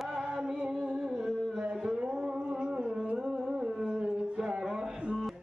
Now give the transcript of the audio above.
من لدنك رحمة.